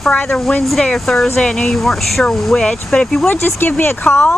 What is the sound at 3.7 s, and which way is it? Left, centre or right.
Speech, left.